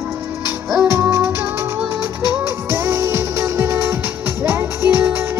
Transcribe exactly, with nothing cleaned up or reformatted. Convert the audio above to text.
But I don't want to stay in the middle like you.